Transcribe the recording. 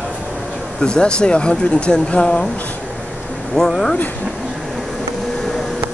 Does that say 110 pounds? Word?